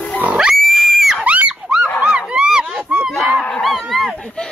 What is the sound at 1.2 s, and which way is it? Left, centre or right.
Dog, right.